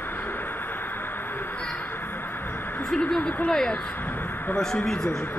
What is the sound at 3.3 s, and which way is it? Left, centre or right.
Speech, left.